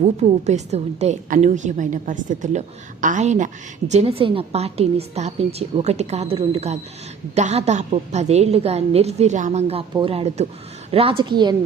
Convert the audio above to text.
ఊపు ఊపేస్తూ ఉంటే అనూహ్యమైన పరిస్థితుల్లో ఆయన జనసేన పార్టీని స్థాపించి ఒకటి కాదు రెండు కాదు దాదాపు 10 ఏళ్లుగా నిర్విరామంగా పోరాడుతూ రాజకీయ